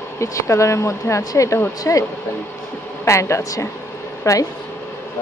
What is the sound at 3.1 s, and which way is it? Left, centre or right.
Speech, left.